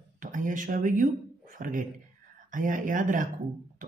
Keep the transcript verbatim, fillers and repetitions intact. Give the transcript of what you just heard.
તો અહીંયા શું આવી ગયું? ફરગેટ. અહીંયા યાદ રાખવું તો.